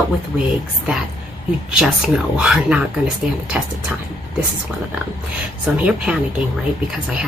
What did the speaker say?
With wigs that you just know are not going to stand the test of time. This is one of them. So I'm here panicking, right? Because I